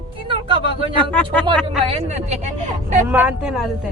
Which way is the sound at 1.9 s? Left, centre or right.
Right.